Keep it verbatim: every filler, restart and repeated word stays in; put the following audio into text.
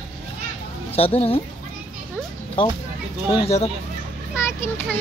जादो नोङो, खाव फै जादो।